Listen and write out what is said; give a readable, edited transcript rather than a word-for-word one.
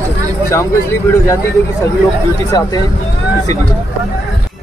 शाम को इसलिए भीड़ हो जाती है क्योंकि सभी लोग ड्यूटी से आते हैं, इसीलिए।